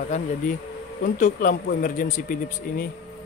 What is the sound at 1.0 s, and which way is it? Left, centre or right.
A man's voice, left.